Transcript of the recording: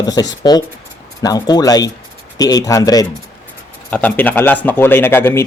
Sa spoke na ang kulay T800. At ang pinakalas na kulay na gagamitin